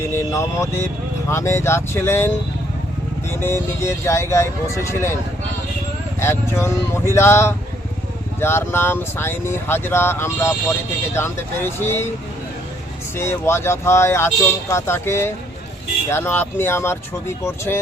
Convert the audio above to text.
তিনি নবদ্বীপ ধামে যাচ্ছিলেন, তিনি নিজের জায়গায় বসেছিলেন। একজন মহিলা যার নাম সাইনি হাজরা, আমরা পরে থেকে জানতে পেরেছি, সে অযথায় আচমকা তাকে, কেন আপনি আমার ছবি করছেন?